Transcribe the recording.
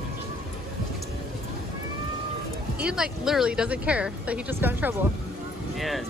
Ian literally doesn't care that he just got in trouble. Yeah.